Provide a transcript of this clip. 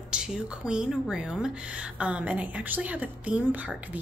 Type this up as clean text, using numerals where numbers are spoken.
Two queen room, and I actually have a theme park view.